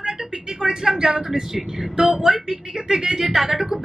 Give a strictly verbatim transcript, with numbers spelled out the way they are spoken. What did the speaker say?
আমরা একটা পিকনিক করেছিলাম, জানো তো নিশ্চয়ই। তো ওই পিকনিকের থেকে যে টাকাটুকু।